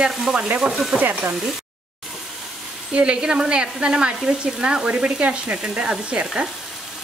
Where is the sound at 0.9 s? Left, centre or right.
Centre.